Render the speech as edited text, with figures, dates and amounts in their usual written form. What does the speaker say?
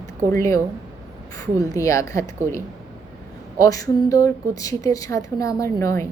করলেও ফুল দিয়ে আঘাত করি। অসুন্দর কুৎসিতের সাধনা আমার নয়।